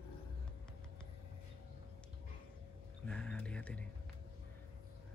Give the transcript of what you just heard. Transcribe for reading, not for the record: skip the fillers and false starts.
Nah, lihat ini.